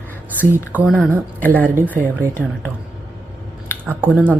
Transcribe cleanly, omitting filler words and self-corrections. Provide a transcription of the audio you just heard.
Sweet കോണാണ് എല്ലാവരുടെയും favourite ആണ് കേട്ടോ. അക്കൂനും.